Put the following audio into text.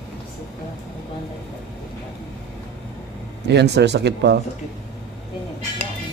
Ayan sir, sakit pa. Sakit.